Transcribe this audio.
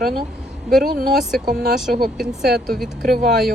Беру носиком нашого пінцету, відкриваю.